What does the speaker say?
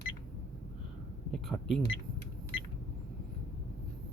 Recording.